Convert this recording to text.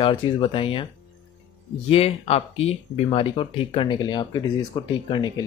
चार चीज़ बताई हैं, ये आपकी बीमारी को ठीक करने के लिए, आपकी डिजीज़ को ठीक करने के लिए।